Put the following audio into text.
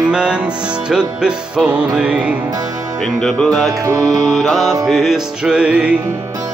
Man stood before me in the black hood of history.